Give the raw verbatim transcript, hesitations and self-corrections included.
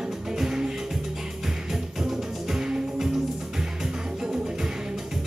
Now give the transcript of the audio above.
Man, you're throwing stones at your hands.